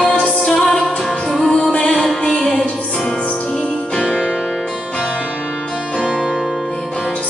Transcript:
Just starting to bloom at the age of 16. They were just